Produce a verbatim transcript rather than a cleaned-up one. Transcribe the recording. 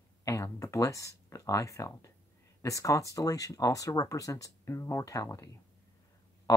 and the bliss that I felt. This constellation also represents immortality.